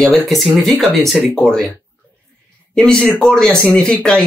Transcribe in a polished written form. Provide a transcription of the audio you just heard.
A ver qué significa misericordia. Y misericordia significa